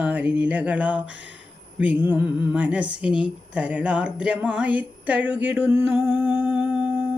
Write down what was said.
നിലകളാ വിങ്ങും മനസ്സിനെ തരളാർദ്രമായി തഴുകിടുന്നു.